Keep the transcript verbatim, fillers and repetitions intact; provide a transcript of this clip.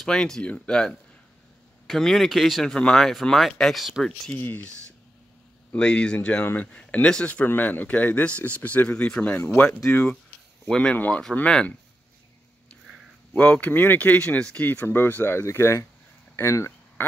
Explain to you that communication from my from my expertise, ladies and gentlemen, and this is for men, okay? This is specifically for men. What do women want from men? Well, communication is key from both sides, okay? And